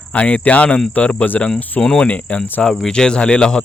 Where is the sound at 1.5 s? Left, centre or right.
Centre; by 2.6 s left.